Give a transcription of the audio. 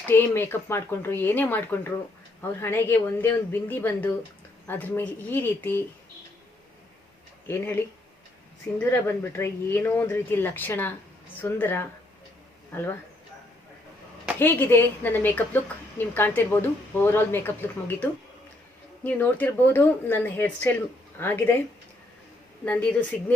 ಎಷ್ಟೇ ಮೇಕಪ್ ಮಾಡಿಕೊಂಡ್ರು, ಏನೇ ಮಾಡಿಕೊಂಡ್ರು, ಅವ್ರ ಹಣೆಗೆ ಒಂದೇ ಒಂದು ಬಿಂದಿ ಬಂದು ಅದ್ರ ಮೇಲೆ ಈ ರೀತಿ ಏನು ಹೇಳಿ ಸಿಂಧೂರ ಬಂದುಬಿಟ್ರೆ ಏನೋ ಒಂದು ರೀತಿ ಲಕ್ಷಣ ಸುಂದರ ಅಲ್ವಾ? ಹೇಗಿದೆ ನನ್ನ ಮೇಕಪ್ ಲುಕ್? ನಿಮ್ಗೆ ಕಾಣ್ತಿರ್ಬೋದು. Over all makeup look ಮುಗೀತು. ನೀವು ನೋಡ್ತಿರ್ಬೋದು, ನನ್ನ ಹೇರ್ ಸ್ಟೈಲ್ ಆಗಿದೆ. ನಂದಿದು.